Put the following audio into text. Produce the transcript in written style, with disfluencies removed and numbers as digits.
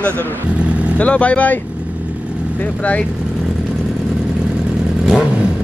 ज़रूर। चलो bye bye, safe ride.